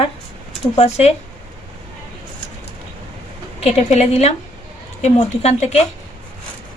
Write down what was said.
দুপাশে কেটে ফেলে দিলাম। এই মধ্যখান থেকে।